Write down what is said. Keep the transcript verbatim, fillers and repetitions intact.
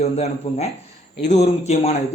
வந்து அனுப்புங்க. இது ஒரு முக்கியமான இது.